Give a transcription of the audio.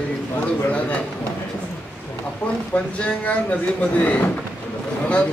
थोडं वेळानं आपण पंचगंगा नदीमध्ये.